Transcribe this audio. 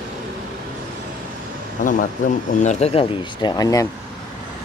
Anam aklım onlarda kalıyor işte. Annem.